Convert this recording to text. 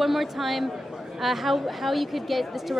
One more time, how you could get this to work.